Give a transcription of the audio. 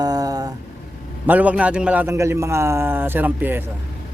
Maluwag natin matatanggal yung mga sirang pyesa.